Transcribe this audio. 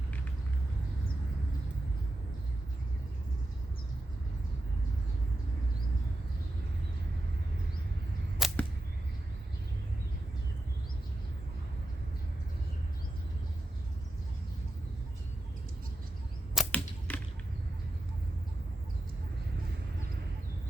(no speech)